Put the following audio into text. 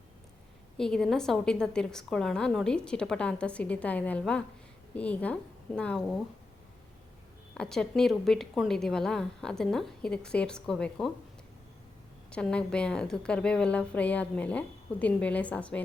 ಈಗ ಇದನ್ನು ಸೌಟಿಂದ ತಿರುಗಿಸ್ಕೊಳ್ಳೋಣ. ನೋಡಿ, ಚಿಟಪಟ ಅಂತ ಸಿಡಿತಾ ಇದೆ ಅಲ್ವಾ. ಈಗ ನಾವು ಆ ಚಟ್ನಿ ರುಬ್ಬಿಟ್ಕೊಂಡಿದ್ದೀವಲ್ಲ, ಅದನ್ನು ಇದಕ್ಕೆ ಸೇರಿಸ್ಕೋಬೇಕು. ಚೆನ್ನಾಗಿ ಅದು ಕರಿಬೇವೆಲ್ಲ ಫ್ರೈ ಆದಮೇಲೆ ಉದ್ದಿನಬೇಳೆ, ಸಾಸಿವೆ.